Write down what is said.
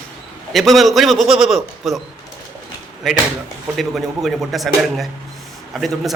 எப்போ கொஞ்சம் போதும் போதும் போதும், லைட்டாக போட்டுக்கலாம். போட்டு இப்போ கொஞ்சம் உப்பு கொஞ்சம் போட்டால் செம்மையாக இருக்குங்க. அப்படியே தொட்டு.